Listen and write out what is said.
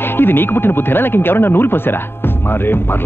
ఇది నీకు పుట్టిన బుద్ధేనా లేక ఇంకెవరైనా నూరిపోసారా? మరేం.